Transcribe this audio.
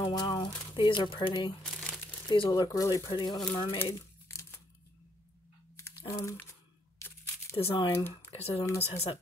Oh wow, these are pretty. These will look really pretty on a mermaid design, because it almost has that